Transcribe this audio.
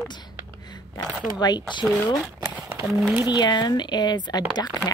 That's the light chew. The medium is a duck neck.